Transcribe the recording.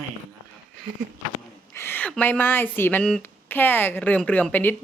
นะครับ ไม่สีมันแค่เรื่อมๆไปนิด